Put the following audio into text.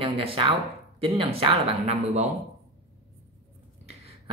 Nhân cho 6, 9 nhân 6 là bằng 54.